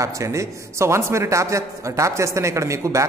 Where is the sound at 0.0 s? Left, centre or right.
Right.